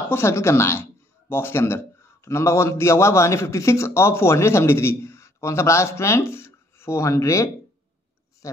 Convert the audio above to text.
आपको सर्कल करना है बॉक्स के अंदर। तो नंबर कौन दिया हुआ है 156 और 473। कौन सा बड़ा है स्टूडेंट्स? 400।